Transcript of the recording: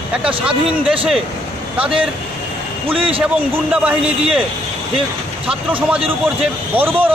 একটা স্বাধীন দেশে তাদের পুলিশ এবং গুন্ডা বাহিনী দিয়ে যে ছাত্র সমাজের উপর যে বর্বর।